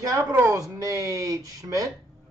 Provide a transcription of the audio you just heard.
Capitals, Nate Schmidt.